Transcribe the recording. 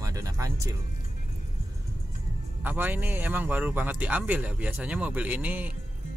Madonna Kancil. Apa ini emang baru banget diambil ya? Biasanya mobil ini